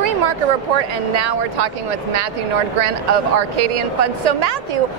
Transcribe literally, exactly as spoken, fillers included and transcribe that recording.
Pre-market report, and now we're talking with Matthew Nordgren of Arcadian Funds. So Matthew,